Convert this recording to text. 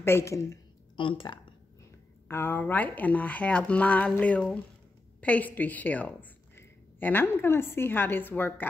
Bacon on top. All right, and I have my little pastry shells. And I'm gonna see how this works.